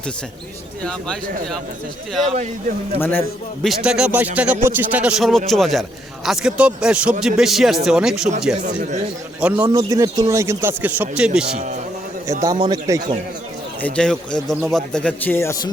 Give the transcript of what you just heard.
মানে 20 টাকা, 22 টাকা, 25 টাকা সর্বোচ্চ বাজার। আজকে তো সবজি বেশি আসছে, অনেক সবজি আসছে অন্য অন্য দিনের তুলনায়, কিন্তু আজকে সবচেয়ে বেশি, দাম অনেকটাই কম। যাই হোক, ধন্যবাদ দেখাচ্ছি আসলে।